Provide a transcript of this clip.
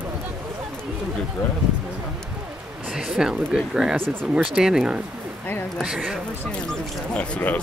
Some good grass. They found the good grass. We're standing on it. I know exactly. We're standing on the good grass. That's what I was.